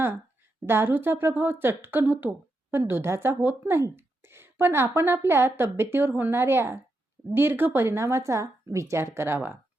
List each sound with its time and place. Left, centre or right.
0.6 s a woman's voice: right